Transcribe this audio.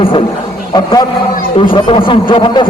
অর্থাৎ এই শতবর্ষ উদযাপনটা।